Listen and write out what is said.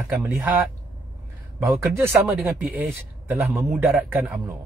Akan melihat bahawa kerjasama dengan PH telah memudaratkan UMNO.